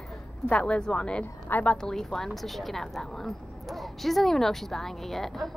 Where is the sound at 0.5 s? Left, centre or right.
Left.